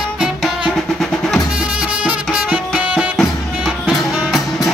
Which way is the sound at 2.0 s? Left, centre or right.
Centre.